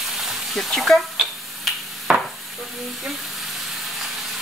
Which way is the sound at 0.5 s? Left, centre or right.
Centre.